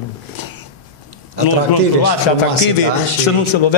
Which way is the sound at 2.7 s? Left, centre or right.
Left.